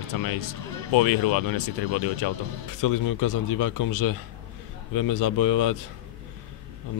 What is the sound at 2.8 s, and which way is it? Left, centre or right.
Speech, left.